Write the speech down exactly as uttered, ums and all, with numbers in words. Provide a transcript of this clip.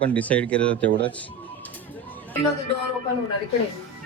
पण डिसाईड केलं तेवढंच. डोअर ओपन होणार इकडे.